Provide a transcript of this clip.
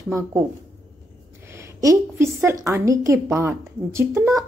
को एक विसल आने के बाद जितना